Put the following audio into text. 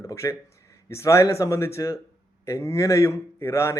പക്ഷേ ഇസ്രായേലിനെ സംബന്ധിച്ച് എങ്ങനെയും ഇറാനെ